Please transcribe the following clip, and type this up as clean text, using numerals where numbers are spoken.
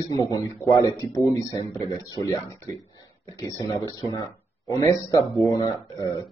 Con il quale ti poni sempre verso gli altri, perché sei una persona onesta, buona,